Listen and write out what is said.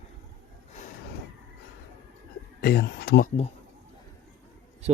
Ayan, tumakbo.